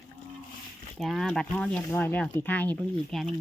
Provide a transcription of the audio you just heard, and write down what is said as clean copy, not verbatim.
จ้า บัดห่อเรียบร้อยแล้ว สิถ่ายให้เบิ่งอีกเทื่อหนึ่ง